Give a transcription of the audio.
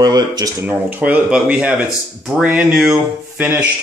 Toilet, just a normal toilet, but we have its brand new finished.